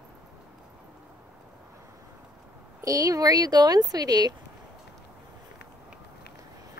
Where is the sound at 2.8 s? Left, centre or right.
Right.